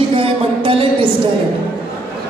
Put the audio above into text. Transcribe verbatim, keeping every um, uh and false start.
But talent is talent.